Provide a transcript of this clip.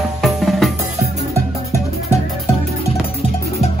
(no speech)